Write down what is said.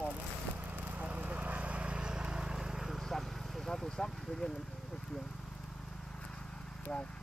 ទូរស័ព្ទវាមានជាងច្រើន។